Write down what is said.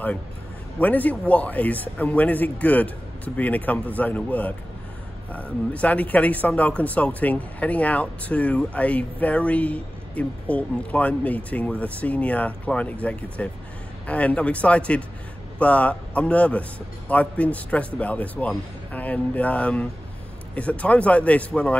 When is it wise and when is it good to be in a comfort zone at work? It's Andy Kelly, Sundial Consulting, heading out to a very important client meeting with a senior client executive. And I'm excited, but I'm nervous. I've been stressed about this one. And it's at times like this when I